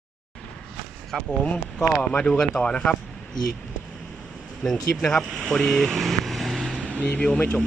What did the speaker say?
ครับผมก็มาดูกันต่อนะครับ อีก หนึ่งคลิปนะครับพอดี รีวิวไม่จบ